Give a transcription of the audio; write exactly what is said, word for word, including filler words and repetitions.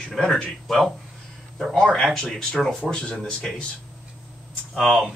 Of energy? Well, there are actually external forces in this case. Um,